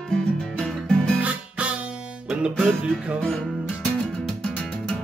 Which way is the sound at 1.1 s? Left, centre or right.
Right.